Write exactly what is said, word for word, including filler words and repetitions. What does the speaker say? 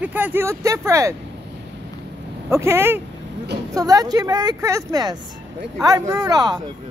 Because he was different. Okay? So that's your Merry Christmas. Thank you. I'm Rudolph.